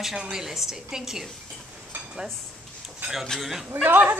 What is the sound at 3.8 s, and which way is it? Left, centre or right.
Speech, right.